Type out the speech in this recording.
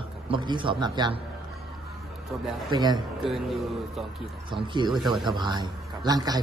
เมื่อกี้สอบหนักยัง จบแล้ว เป็นไง เกินอยู่2 ขีด 2 ขีดโอ้ยสบายสบาย ร่างกาย